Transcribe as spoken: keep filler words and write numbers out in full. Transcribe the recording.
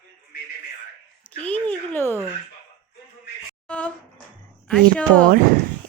কি এগুলো? এরপর।